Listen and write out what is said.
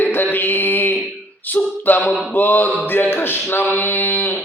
தடி சுப்தமுத்போத்ய கிருஷ்ணம்.